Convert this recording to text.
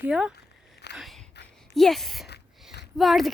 Yes. Vardık.